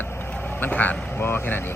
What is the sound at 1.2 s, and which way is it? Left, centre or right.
Speech, left.